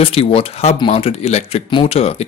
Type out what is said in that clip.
50-watt hub-mounted electric motor. It